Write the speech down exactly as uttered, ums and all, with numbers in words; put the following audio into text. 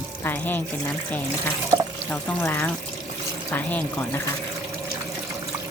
ปลาแห้งเป็นน้ำแกงนะคะ เราต้องล้าง ปลาแห้งก่อนนะคะ